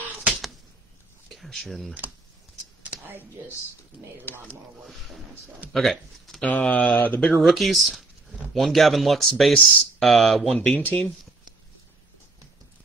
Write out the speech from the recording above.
Cash in. I just made a lot more work for myself. Okay. The bigger rookies. One Gavin Lux base, one Beam Team.